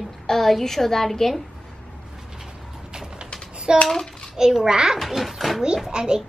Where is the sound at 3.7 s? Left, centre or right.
Right.